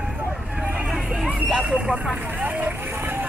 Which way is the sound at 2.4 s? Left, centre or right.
Right.